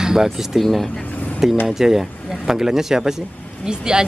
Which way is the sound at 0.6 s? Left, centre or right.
Centre.